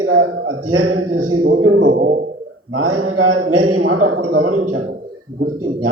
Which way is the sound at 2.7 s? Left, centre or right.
Right.